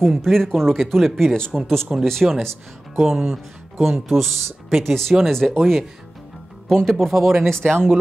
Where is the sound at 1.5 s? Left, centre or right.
Centre.